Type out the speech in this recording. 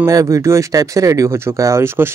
मेरा वीडियो इस टाइप से रेडी हो चुका है और इसको।